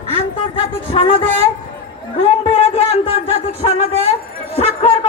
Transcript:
আন্তর্জাতিক সনদে, গুম বিরোধী আন্তর্জাতিক সনদে স্বাক্ষর।